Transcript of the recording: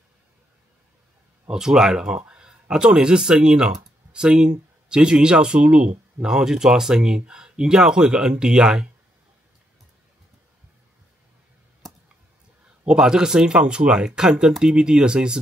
哦，出来了哈。啊，重点是声音哦，声音截取音效输入，然后去抓声音，应该会有个 NDI。我把这个声音放出来，看跟 DVD 的声音是。